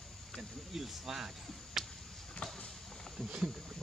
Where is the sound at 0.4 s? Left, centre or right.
Centre.